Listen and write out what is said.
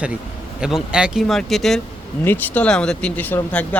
শাড়ি। এবং একই মার্কেটের নিচতলায় আমাদের তিনটি শোরুম থাকবে।